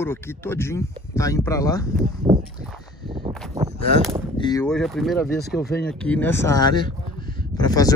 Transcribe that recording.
Aqui todinho, tá indo pra lá, né? E hoje é a primeira vez que eu venho aqui nessa área para fazer.